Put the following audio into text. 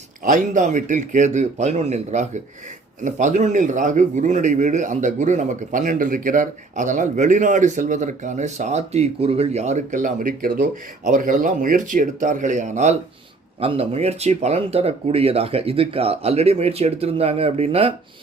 ஐந்தாம் வீட்டில் கேது, 11இல் ராகு. 11இல் ராகு குருவினுடைய வீடு. அந்த குரு நமக்கு 12இல் இருக்கிறார். அதனால் வெளிநாடு செல்வதற்கான சாத்திய கூறுகள் யாருக்கெல்லாம் இருக்கிறதோ அவர்களெல்லாம் முயற்சி எடுத்தார்களே ஆனால் அந்த முயற்சி பலன் தரக்கூடியதாக. இதுக்கு ஆல்ரெடி முயற்சி எடுத்திருந்தாங்க அப்படின்னா